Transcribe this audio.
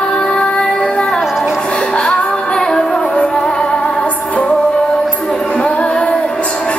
Love, I'll never ask for too much.